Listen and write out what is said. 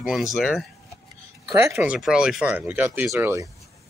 Ones there. Cracked ones are probably fine. We got these early.